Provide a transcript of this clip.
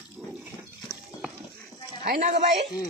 आहे ना ग बाई?